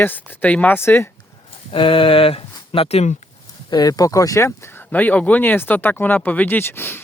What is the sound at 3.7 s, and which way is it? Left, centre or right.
Speech, left.